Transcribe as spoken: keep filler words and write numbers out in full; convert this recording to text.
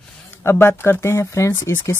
अब बात करते हैं फ्रेंड्स इसके।